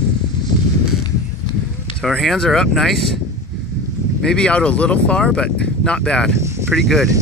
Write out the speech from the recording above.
So our hands are up nice. Maybe out a little far, but not bad. Pretty good.